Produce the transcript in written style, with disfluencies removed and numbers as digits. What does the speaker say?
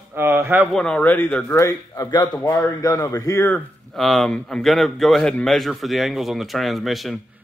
Have one already, they're great. I've got the wiring done over here. I'm gonna go ahead and measure for the angles on the transmission.